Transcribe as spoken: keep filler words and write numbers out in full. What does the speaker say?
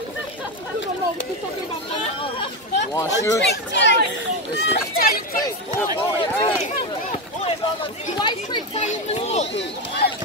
One shoots. White.